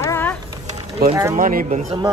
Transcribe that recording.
Burn some money, burn some money.